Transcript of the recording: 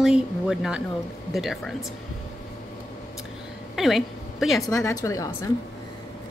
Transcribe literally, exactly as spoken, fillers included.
Would not know the difference. Anyway, but yeah, so that, that's really awesome.